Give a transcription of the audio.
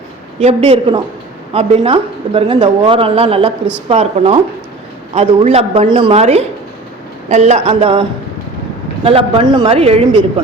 எப்படி இருக்கணும் அப்படின்னா, இது பாருங்கள், இந்த ஓரம்லாம் நல்லா கிறிஸ்பாக இருக்கணும். அது உள்ள பன்னு மாதிரி நல்லா பண்ணு மாதிரி எழும்பி இருக்கணும்.